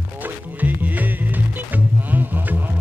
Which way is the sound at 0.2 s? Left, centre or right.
Right.